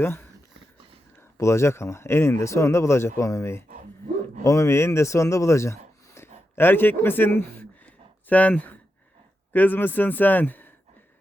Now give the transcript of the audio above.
Bulacak ama. Eninde sonunda bulacak o memeyi. O memeyi eninde sonunda bulacak. Erkek misin sen? Kız mısın sen?